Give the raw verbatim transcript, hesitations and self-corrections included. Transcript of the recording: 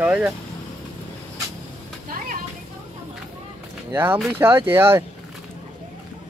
Dạ không biết sới chị ơi.